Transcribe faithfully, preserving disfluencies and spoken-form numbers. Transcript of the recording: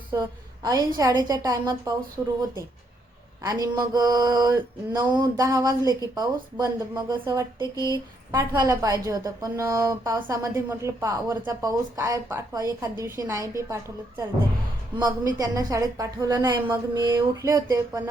ऐन शाळेच्या टायमात पाऊस सुरू होते आणि मग नऊ दहा वाजले की पाऊस बंद. मग असं वाटते की पाठवायला पाहिजे होतं, पण पावसामध्ये म्हटलं पा वरचा पाऊस काय पाठवा, एखाद दिवशी नाही बी पाठवलं चालते. मग मी त्यांना शाळेत पाठवलं नाही. मग मी उठले होते पण.